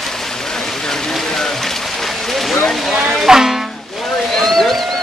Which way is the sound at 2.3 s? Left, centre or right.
Centre.